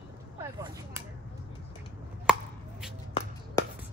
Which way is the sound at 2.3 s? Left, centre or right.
Centre.